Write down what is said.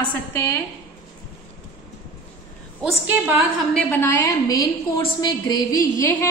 सकते हैं। उसके बाद हमने बनाया है मेन कोर्स में ग्रेवी। ये है।